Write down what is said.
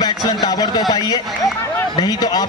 Batsman ताबड़तोड़ आइए, नहीं तो आप।